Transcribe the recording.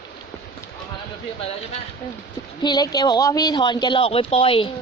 พี่เล็กแกบอกว่าพี่ทอนแกหลอกไปปล่อย